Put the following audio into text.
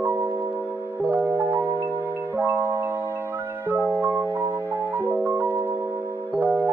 (no speech)